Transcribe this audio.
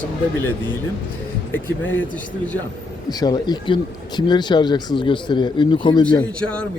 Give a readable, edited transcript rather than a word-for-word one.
Bile değilim. Ekim'e yetiştireceğim. İnşallah. İlk gün kimleri çağıracaksınız gösteriye? Ünlü komedyen. Kimseyi çağırmayacağım.